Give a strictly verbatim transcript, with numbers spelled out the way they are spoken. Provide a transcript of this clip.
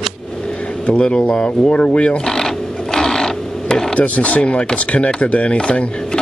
The little uh, water wheel, it doesn't seem like it's connected to anything.